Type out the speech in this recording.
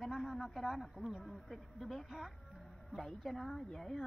Cái đó là cũng những cái đứa bé khác đẩy cho nó dễ hơn.